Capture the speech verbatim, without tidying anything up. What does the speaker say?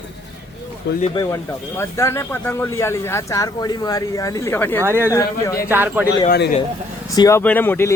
કુલદીપભાઈ one ટોપ. બધાને પતંગો લઈ આલી છે. આ ચાર કોડી મારી, આની લેવાની. મારી હજુ ચાર કોડી લેવાની છે. શિવાભાઈને મોટી.